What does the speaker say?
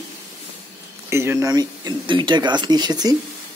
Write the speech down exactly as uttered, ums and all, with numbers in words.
এই জন্য আমি দুইটা গাছ নিয়ে এসেছি।